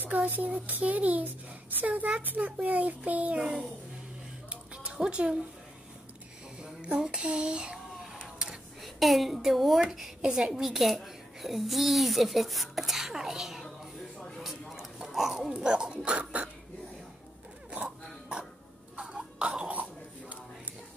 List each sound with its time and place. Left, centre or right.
0.0 s speech: right
4.8 s speech: centre
6.6 s a sound: centre
8.8 s a woman's voice: centre
13.7 s music: centre
14.4 s a sound: centre
15.5 s speech: centre
17.6 s a sound: centre
18.9 s throat clearing: centre
19.7 s dog: right